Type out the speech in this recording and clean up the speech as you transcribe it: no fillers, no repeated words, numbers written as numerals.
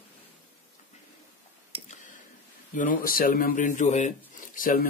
Cell membrane जो है, cell.